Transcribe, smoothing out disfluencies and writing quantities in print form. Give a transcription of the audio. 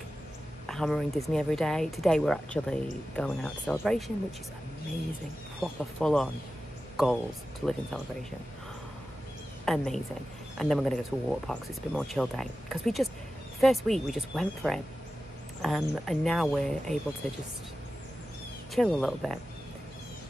Hammering Disney every day. Today we're actually going out to Celebration, which is amazing. Proper full-on goals to live in Celebration. Amazing. And then we're going to go to a water park, so it's a bit more chill day. Because we just, first week we just went for it. And now we're able to just chill a little bit.